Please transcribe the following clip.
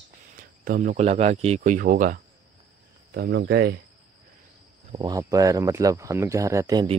तो हम लोग को लगा कि कोई होगा, तो हम लोग गए वहाँ पर। मतलब हम लोग जहाँ रहते हैं दिन।